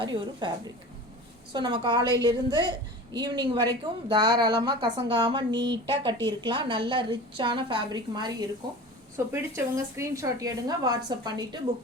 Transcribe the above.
மாதிரி ஒரு fabric. So நம்ம காலையிலிருந்து ஈவினிங் வரைக்கும் தாராளமாக கசங்காமல் நீட்டாக கட்டியிருக்கலாம். நல்லா ரிச்சான ஃபேப்ரிக் மாதிரி இருக்கும். ஸோ பிடிச்சவங்க ஸ்க்ரீன்ஷாட் எடுங்க, வாட்ஸ்அப் பண்ணிவிட்டு புக்.